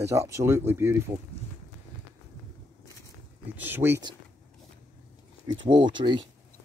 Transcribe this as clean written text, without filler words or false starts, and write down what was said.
It's absolutely beautiful. It's sweet. It's watery.